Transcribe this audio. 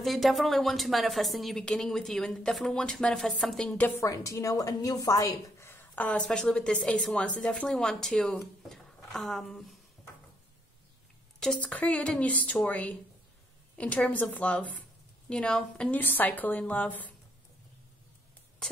They definitely want to manifest a new beginning with you, and they definitely want to manifest something different, you know, a new vibe, especially with this Ace of Wands. They definitely want to just create a new story in terms of love, you know, a new cycle in love.